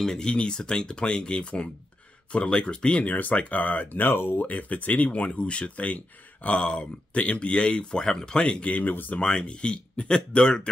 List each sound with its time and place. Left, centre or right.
0.0 s speech: centre
0.3 s speech: left
3.1 s speech: left
4.1 s speech: left
4.5 s speech: left